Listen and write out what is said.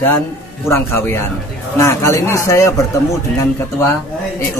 Dan kurang gawean. Nah, kali ini saya bertemu dengan Ketua EO.